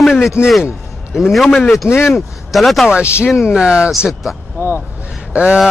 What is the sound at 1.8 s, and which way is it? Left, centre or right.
Speech, left.